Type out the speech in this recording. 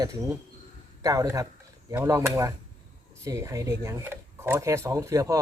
ถึง 9ด้วยครับ เดี๋ยวลองเบิ่งว่า สิให้เด็กหยังขอแค่สองเทือพ่อ